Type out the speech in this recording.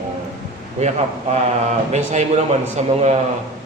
Kuya Kap, mensahe mo naman sa mga